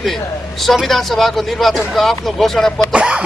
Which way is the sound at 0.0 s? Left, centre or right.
Centre.